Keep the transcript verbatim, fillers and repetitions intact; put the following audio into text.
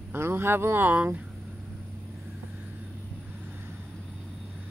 I don't have long.